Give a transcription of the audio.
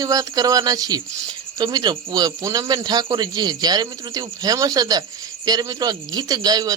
વાત કરવાના છીએ. તો મિત્રો, પૂનમબેન ઠાકોરે જે જ્યારે મિત્રો તેઓ ફેમસ હતા ત્યારે મિત્રો આ ગીત ગાયું.